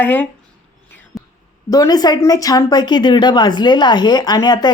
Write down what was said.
आहे. दोन्ही साईडने छानपैकी धिरडं भाजलेलं आहे आणि आता.